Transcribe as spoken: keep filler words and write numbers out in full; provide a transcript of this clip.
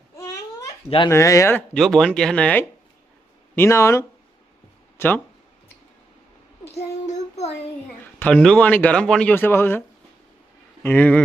જા નયા યાર, જો બોન કે નયા નહીં નાવાનું ચમ? ઠંડુ પાણી. ઠંડુ પાણી, ગરમ પાણી જોશે બાહુ છે.